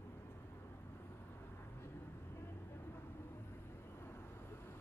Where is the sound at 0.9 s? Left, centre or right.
Left.